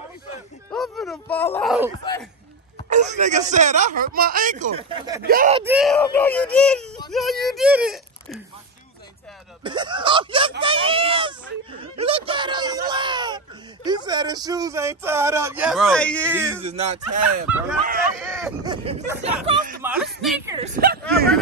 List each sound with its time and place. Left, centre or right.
0.7 s speech: centre
2.9 s speech: right
5.2 s speech: right
5.6 s speech: centre
9.6 s speech: centre
16.6 s speech: right
17.5 s speech: centre
18.2 s a sound: centre
18.6 s speech: centre
19.8 s a sound: centre
20.2 s speech: centre
20.4 s speech: centre
20.7 s speech: right